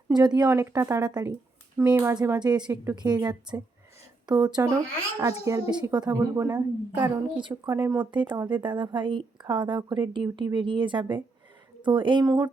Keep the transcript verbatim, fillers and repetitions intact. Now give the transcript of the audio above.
যদিও অনেকটা তাড়াতাড়ি। মেয়ে মাঝে মাঝে এসে একটু খেয়ে যাচ্ছে। তো চলো আজকে আর বেশি কথা বলবো না, কারণ কিছুক্ষণের মধ্যেই তোমাদের দাদাভাই খাওয়া দাওয়া করে ডিউটি বেরিয়ে যাবে। তো এই মুহূর্তে।